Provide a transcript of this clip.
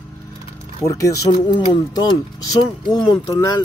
Porque son un montón, son un montonal.